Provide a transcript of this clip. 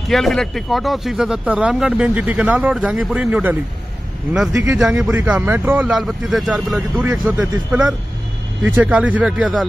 KLB electric auto, C70 Ramgarh, main GT canal road, Jahangirpuri, New Delhi. नजदीकी जहांगीरपुरी का metro, लाल बत्ती से 4 pillar की दूरी, 133 पिलर। पीछे काली सी फैक्ट्री ऐसा।